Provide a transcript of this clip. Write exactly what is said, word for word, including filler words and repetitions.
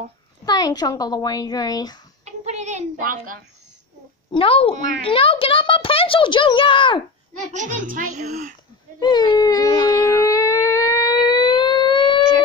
Thanks, Uncle Luigi. I can put it in better. Welcome. No, no, get off my pencil, Junior! No, put it in tighter. Put it in tighter.